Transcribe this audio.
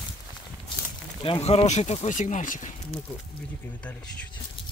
Прям хороший такой сигнальчик. Ну-ка, убери-ка металлик чуть-чуть.